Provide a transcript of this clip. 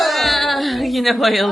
Yine bayıldım.